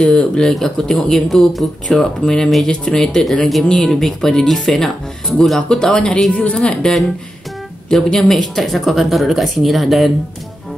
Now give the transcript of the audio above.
Bila aku tengok game tu, corak permainan Manchester United dalam game ni lebih kepada defend lah. Gol aku tak banyak review sangat dan dia punya match stats aku akan taruh dekat sini lah. Dan